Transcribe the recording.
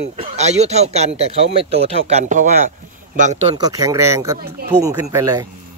อายุเท่ากันแต่เขาไม่โตเท่ากัน เพราะว่าบางต้นก็แข็งแรงก็พุ่งขึ้นไปเลย